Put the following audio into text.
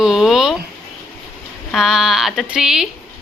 To, हा, आता three.